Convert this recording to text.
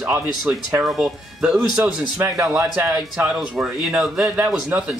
Obviously terrible. The Usos and SmackDown Live Tag titles were, you know, that was nothing.